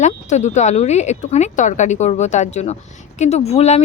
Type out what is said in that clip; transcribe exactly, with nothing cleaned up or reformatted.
তো দুটো আলুরই একটুখানি তরকারি করব তার জন্য। কিন্তু ভুল আমি।